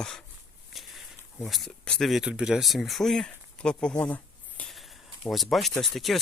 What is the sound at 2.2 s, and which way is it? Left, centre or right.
Speech, centre.